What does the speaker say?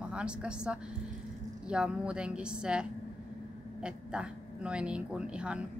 Hanskassa. Ja muutenkin se, että noi niin kuin ihan